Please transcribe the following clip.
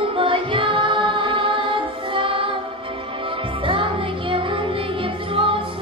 Боятся самые умные взрослые.